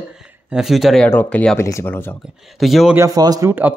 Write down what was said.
Future air drop के लिए आप एलिजिबल हो जाओगे। तो ये हो गया फर्स्ट लूट। अब।